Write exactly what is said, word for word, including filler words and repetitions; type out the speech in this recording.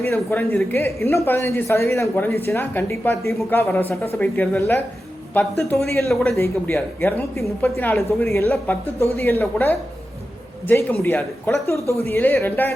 சதவீதம் குறைஞ்சிருக்கு. இன்னும் பதினஞ்சு சதவீதம் குறைஞ்சிச்சுன்னா கண்டிப்பாக திமுக வர சட்டசபை தேர்தலில் பத்து தொகுதிகளில் கூட ஜெயிக்க முடியாது. இரநூத்தி முப்பத்தி நாலு தொகுதிகளில் பத்து தொகுதிகளில் கூட ஜெயிக்க முடியாது. கொளத்தூர் தொகுதியிலே ரெண்டாயிரத்தி.